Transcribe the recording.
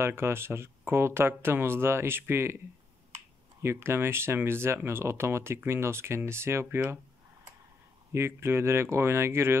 Arkadaşlar, kol taktığımızda hiçbir yükleme işlemi biz yapmıyoruz. Otomatik Windows kendisi yapıyor. Yüklüyor, direkt oyuna giriyor.